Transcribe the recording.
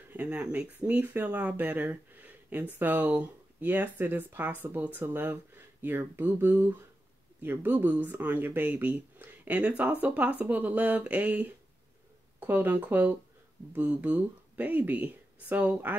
And that makes me feel all better. And so, yes, it is possible to love your boo-boos on your baby. And it's also possible to love a quote unquote boo-boo baby. So I